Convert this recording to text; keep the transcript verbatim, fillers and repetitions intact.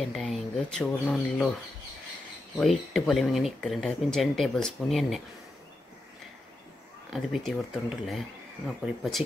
ಹಿಂಗೆ ಚೂರ್ನೊಂದು ವೈಟ್ ಪೊಲೆ ಹಿಂಗೆ ನಿಕ್ಕರಂಟ ಪಿಂಚ ಎರಡು ಟೇಬಲ್ ಸ್ಪೂನ್ ಎಣ್ಣೆ ಅದು ಬಿತ್ತಿ ಕೊಡ್ತುಂಡ್ರಲ್ಲ. ನೋಕೊರಿ ಇಪ್ಪ.